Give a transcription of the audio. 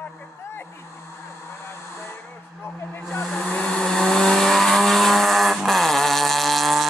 Nu, că deja.